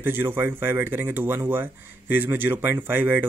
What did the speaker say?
फिर 0.5 ऐड करेंगे तो 1 हुआ है, फिर इसमें 0.5 ऐड।